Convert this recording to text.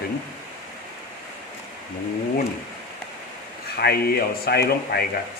ถึง นูน ไข่เอาใส่ลงไปก็